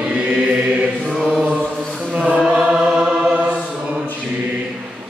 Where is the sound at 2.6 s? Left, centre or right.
Centre.